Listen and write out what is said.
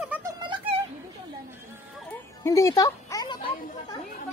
Hindi ito?